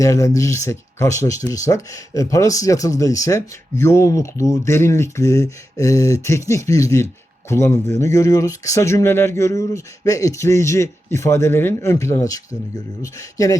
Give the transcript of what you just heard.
Değerlendirirsek, karşılaştırırsak, parasız yatılıda ise yoğunluklu, derinlikli, teknik bir dil kullanıldığını görüyoruz. Kısa cümleler görüyoruz ve etkileyici ifadelerin ön plana çıktığını görüyoruz. Gene